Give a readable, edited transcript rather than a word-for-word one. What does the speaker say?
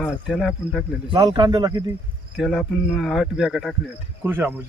हा, त्याला आपण टाकलेले. लाल कांद्याला किती? त्याला आपण 8 बॅगा टाकल्या होत्या. कृषी अमृत.